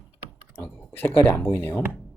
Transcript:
색깔이 안 보이네요.